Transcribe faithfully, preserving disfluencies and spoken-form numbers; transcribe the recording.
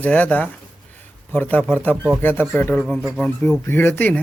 ગયા હતા, ફરતા ફરતા પહોંચ્યા હતા પેટ્રોલ પંપે, પણ બહુ ભીડ હતી ને.